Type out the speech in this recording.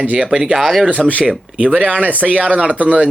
ചെയ്യും. അപ്പോൾ എനിക്ക് ആകെ ഒരു സംശയം, ഇവരാണ് SIR നടത്തുന്നത്.